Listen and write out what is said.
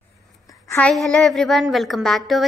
Hi hello everyone, welcome back to our